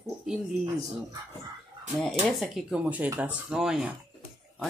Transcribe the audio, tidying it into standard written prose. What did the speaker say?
E liso, né? Esse aqui que eu mostrei das fronhas,